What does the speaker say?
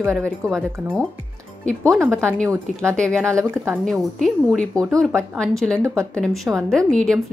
வர வரைக்கும் வதக்கணும். இப்போது நம்ம தண்ணி ஊற்றிக்கலாம். தேவையான அளவுக்கு தண்ணி ஊற்றி மூடி போட்டு ஒரு 5லேருந்து 10 நிமிஷம் வந்து மீடியம்.